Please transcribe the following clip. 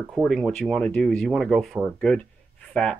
Recording, what you want to do is you want to go for a good fat